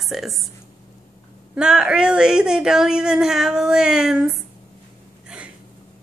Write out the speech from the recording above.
Not really, they don't even have a lens.